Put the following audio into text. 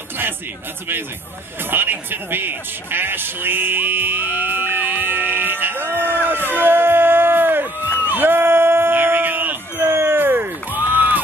Classy. That's amazing. Huntington Beach, Ashley. Ashley! There we go. Ashley!